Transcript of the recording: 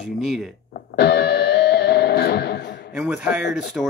You need it. And with higher distortion.